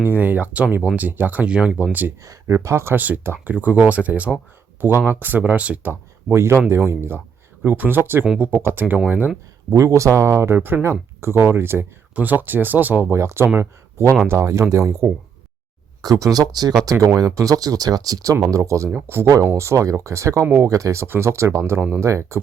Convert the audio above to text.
본인의 약점이 뭔지, 약한 유형이 뭔지를 파악할 수 있다. 그리고 그것에 대해서 보강학습을 할 수 있다. 뭐 이런 내용입니다. 그리고 분석지 공부법 같은 경우에는 모의고사를 풀면 그거를 이제 분석지에 써서 뭐 약점을 보강한다 이런 내용이고, 그 분석지 같은 경우에는 분석지도 제가 직접 만들었거든요. 국어, 영어, 수학 이렇게 세 과목에 대해서 분석지를 만들었는데 그